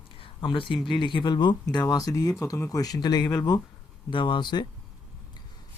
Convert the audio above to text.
আমরা সিম্পলি লিখে ফেলবো দেওয়া আছে দিয়ে। প্রথমে কোয়েশ্চেনটা লিখে ফেলবো, দেওয়া আছে।